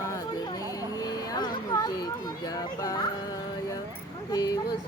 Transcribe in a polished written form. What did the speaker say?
मागणे ये आमुचे तुझ्या पाया. ठेव.